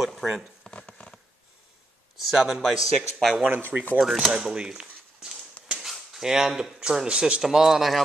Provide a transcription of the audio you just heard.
Footprint. 7 by 6 by 1 3/4, I believe. And to turn the system on, I have